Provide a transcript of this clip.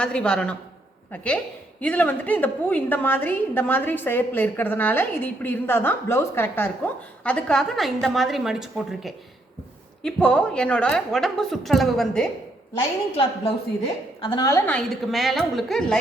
மாதிரி வரணும். ஓகே, இதில் வந்துட்டு இந்த பூ இந்த மாதிரி ஷேப்பில் இருக்கிறதுனால இது இப்படி இருந்தால் தான் ப்ளவுஸ் கரெக்டாக இருக்கும். அதுக்காக நான் இந்த மாதிரி மடித்து போட்டிருக்கேன். இப்போது என்னோட உடம்பு சுற்றளவு வந்து lining cloth blouse இது. அதனால் நான் இதுக்கு மேலே உங்களுக்கு